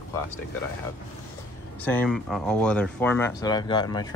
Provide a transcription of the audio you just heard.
Plastic that I have. Same all-weather floor mats that I've got in my truck.